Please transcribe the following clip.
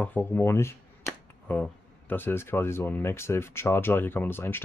Warum auch nicht? Das hier ist quasi so ein MagSafe Charger. Hier kann man das einstellen.